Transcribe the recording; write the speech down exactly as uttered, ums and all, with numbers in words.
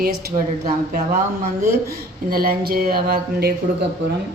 Taste பட்டுட்டு தான். இப்போ அவாவும் வந்து இந்த லஞ்சு அவாக்குண்டே கொடுக்க போகிறோம்.